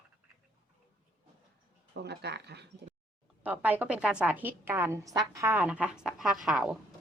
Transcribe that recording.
ฟองอากาศค่ะ ต่อไปก็เป็นการสาธิตการซักผ้านะคะ ซักผ้าขาว